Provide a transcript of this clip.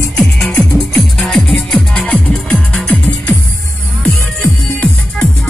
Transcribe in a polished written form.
(no speech)